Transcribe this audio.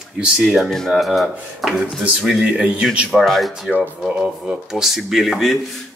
You see, I mean, there's really a huge variety of possibility.